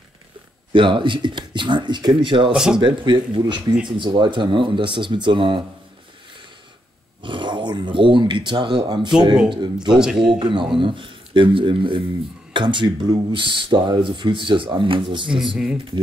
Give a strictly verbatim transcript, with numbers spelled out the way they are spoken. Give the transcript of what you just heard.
Ja, ich, ich, ich meine, ich kenne dich ja aus den Bandprojekten, wo du spielst und so weiter, ne? Und dass das mit so einer rauen, rohen Gitarre anfängt. Dobro, im Dobro, genau, ne? Im, im, im Country Blues Style, so fühlt sich das an. Ne? Das, das Mhm.